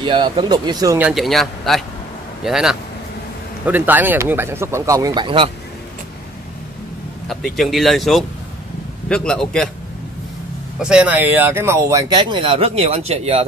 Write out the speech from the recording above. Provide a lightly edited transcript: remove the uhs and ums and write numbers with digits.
Cứng đụng như xương nha anh chị nha. Đây, vậy thấy nè. Nó đinh tán nha, nguyên bản sản xuất vẫn còn nguyên bản ha. Hộp tì chân đi lên xuống rất là ok. Con xe này cái màu vàng cát này là rất nhiều anh chị.